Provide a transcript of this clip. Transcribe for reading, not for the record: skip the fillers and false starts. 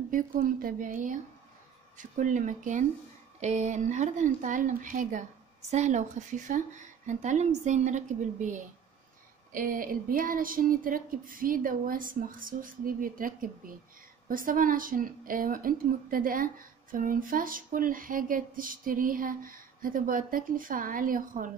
بكم متابعية في كل مكان. النهاردة هنتعلم حاجة سهلة وخفيفة. هنتعلم إزاي نركب البييه. البييه علشان يتركب فيه دواس مخصوص ليه بيتركب بيه، بس طبعا عشان انت مبتدئة فما ينفعش كل حاجة تشتريها، هتبقى التكلفة عالية خالص.